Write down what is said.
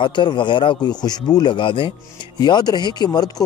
अतर वगैरह कोई खुशबू लगा दें। याद रहे कि मर्द को।